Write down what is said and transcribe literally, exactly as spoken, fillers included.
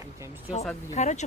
Короче.